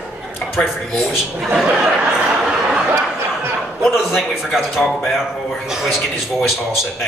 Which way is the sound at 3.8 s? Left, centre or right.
Centre.